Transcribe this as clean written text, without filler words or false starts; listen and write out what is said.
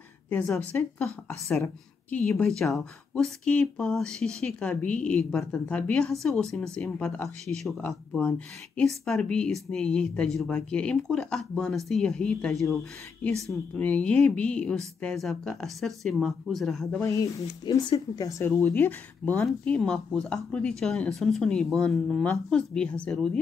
تیزاب سۭتۍ کانٛہہ اثر، کہِ یہِ بچاو۔ اس کے پاس شیشے کا بھی ایک برتن تھا۔ بیٚیہِ ہسا اوس أمِس اَمہِ پَتہٕ اَکھ شیٖشُک اَکھ بانہٕ۔ اس پر بھی اس نے یہ تجربہ کیا۔ أمۍ کوٚر اَتھ بانَس تہِ یِہوٚے تجرُبہٕ۔ یہ بھی اس تیزاب کا اثر سے محفوظ رہا۔ دَپان یہِ اَمہِ سۭتۍ تہِ ہسا روٗد یہِ بانہٕ تہِ محفوٗظ۔ اَکھ روٗد یہِ سۄنہٕ سُنٛد یہِ بانہٕ محفوٗظ، بیٚیہِ ہسا روٗد یہِ۔